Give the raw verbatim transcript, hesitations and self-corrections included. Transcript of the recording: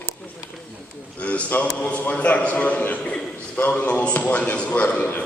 Е, Ставлю на голосування звернення. Ставлю на голосування звернення.